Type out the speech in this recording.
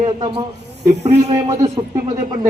आता मग April May मध्ये सुट्टीमध्ये पण.